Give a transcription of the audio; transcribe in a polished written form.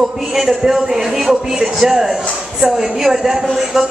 Will be in the building and he will be the judge. So if you are definitely looking